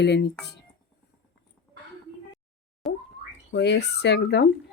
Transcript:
ঢেলে নিচ্ছি। হয়ে এসছে একদম।